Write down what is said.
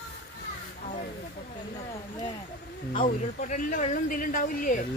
ആ ഉരുൾപൊട്ടലിലെ വെള്ളം ഇതിലുണ്ടാവില്ലേ?